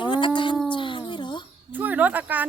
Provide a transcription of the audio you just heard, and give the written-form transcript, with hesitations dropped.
ลดอาการชาเลยเหรอ ช่วยลดอาการ